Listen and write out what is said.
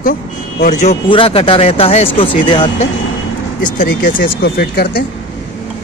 को, और जो पूरा कटा रहता है इसको सीधे हाथ पे इस तरीके से इसको फिट करते हैं।